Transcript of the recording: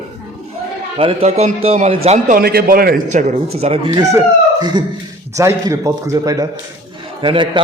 মানে তখন তো মানে জানতো অনেকে বলে না ইচ্ছা করে, বুঝছো, যারা দিয়ে গেছে যাই কি রে পথ খুঁজে পাই না। এখানে একটা।